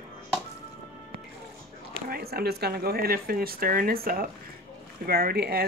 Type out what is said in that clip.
Alright, so I'm just going to go ahead and finish stirring this up. We've already added